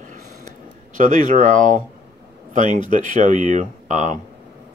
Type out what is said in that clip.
So these are all things that show you.